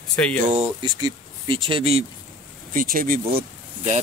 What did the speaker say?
सही है। तो इसकी पीछे भी बहुत गैप।